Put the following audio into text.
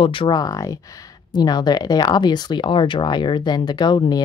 Dry. You know, they obviously are drier than the Goldenib.